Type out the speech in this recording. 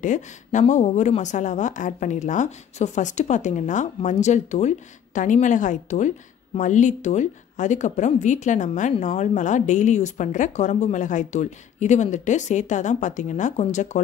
நம்ம ஒவ்வொரு மசாலாவாக ஆட் பண்ணிடலாம். ஸோ ஃபஸ்ட்டு பார்த்திங்கன்னா மஞ்சள் தூள், தனி மிளகாய் தூள், மல்லித்தூள், அதுக்கப்புறம் வீட்டில் நம்ம நார்மலாக டெய்லி யூஸ் பண்ணுற குழம்பு மிளகாய் தூள். இது வந்துட்டு சேர்த்தா தான் பார்த்திங்கன்னா கொஞ்சம்.